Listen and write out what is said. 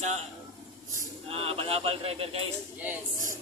Sa habal-habal driver, guys. Yes.